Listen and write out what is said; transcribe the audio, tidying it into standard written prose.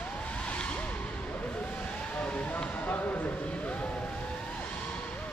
What is it? Oh, there's not. I thought there was a deeper hole.